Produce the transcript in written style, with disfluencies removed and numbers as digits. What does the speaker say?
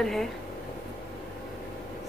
है।